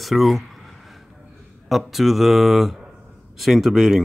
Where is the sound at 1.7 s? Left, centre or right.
Centre.